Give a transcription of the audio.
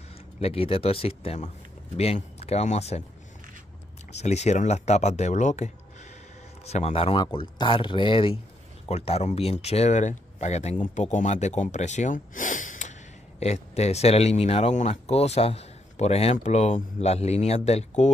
Le quité todo el sistema. Bien, ¿qué vamos a hacer? Se le hicieron las tapas de bloque. Se mandaron a cortar ready. Cortaron bien chévere para que tenga un poco más de compresión. Se le eliminaron unas cosas. Por ejemplo, las líneas del.